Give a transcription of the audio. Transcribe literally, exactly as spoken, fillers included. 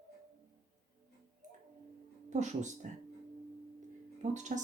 Po szóste, podczas